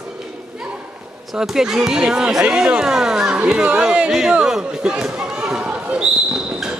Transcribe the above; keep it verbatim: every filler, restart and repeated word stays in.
Ça aurait pu être joli, hein. Allez, Ludo. Bien. Ludo, allez, Ludo.